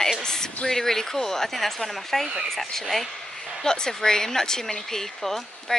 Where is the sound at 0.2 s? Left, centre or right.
Centre.